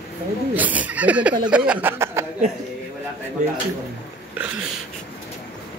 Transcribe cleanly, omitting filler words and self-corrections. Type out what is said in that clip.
Pwede. Ganyan talaga yan. Talaga, eh, wala tayong magagawa.